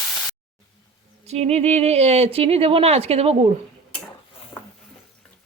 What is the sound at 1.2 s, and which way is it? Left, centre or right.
Speech, right.